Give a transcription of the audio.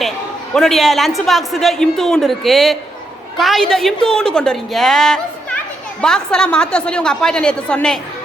உன்னுடைய lunch box இதை இம்தூண்டு இருக்கு, காகிதம் இம்தூண்டு கொண்டு வரீங்க. பாக்ஸ் எல்லாம் மாற்ற சொல்லி உங்கள் அப்பாட்ட நேற்று சொன்னேன்.